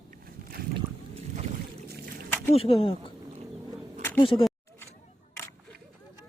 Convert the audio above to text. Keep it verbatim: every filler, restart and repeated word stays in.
Pusagak. Pusagak.